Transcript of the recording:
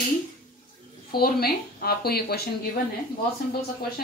4 में आपको ये क्वेश्चन गिवन है, बहुत सिंपल सा क्वेश्चन।